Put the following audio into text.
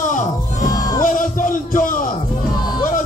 Werrason Chwa.